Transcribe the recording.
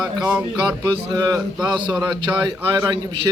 Kavun, karpuz, daha sonra çay, ayran gibi şey.